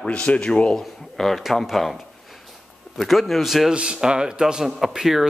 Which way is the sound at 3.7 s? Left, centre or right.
Centre.